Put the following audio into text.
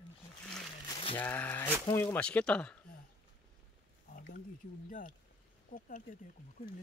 야, 이 콩 이거 맛있겠다. 아, 경기 지금 이제 꼭 딸 때도 있고 뭐 그런.